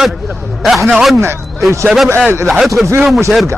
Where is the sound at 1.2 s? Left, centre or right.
Right.